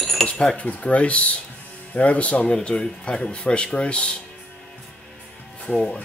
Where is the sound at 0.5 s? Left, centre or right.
Left.